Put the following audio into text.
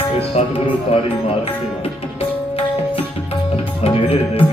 ایہہ ستگرو تاڑی مار کے ہنیرے دے۔